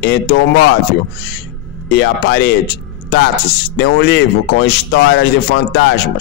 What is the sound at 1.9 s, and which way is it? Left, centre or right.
Speech, left.